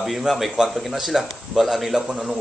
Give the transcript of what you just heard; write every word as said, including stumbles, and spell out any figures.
Ma, may kwan pa gina sila. Bala nila kung anong.